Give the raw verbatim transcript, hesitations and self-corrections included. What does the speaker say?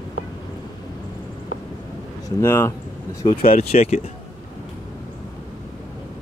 So now, let's go try to check it.